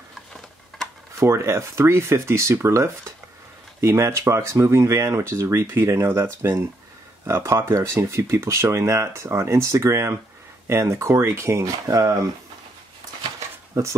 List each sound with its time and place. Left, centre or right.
1.2 s speech: right
13.7 s speech: right